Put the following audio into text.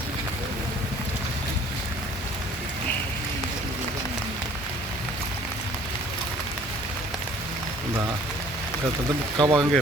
എന്താ ക്ഷേത്രത്തിന്റെ മുക്കാ ഭാഗം.